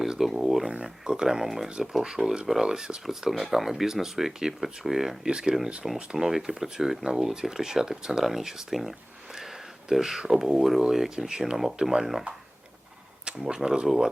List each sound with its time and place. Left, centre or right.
0.0 s a sound: centre
1.0 s speech: centre
2.1 s speech: right
6.1 s speech: centre
13.2 s speech: right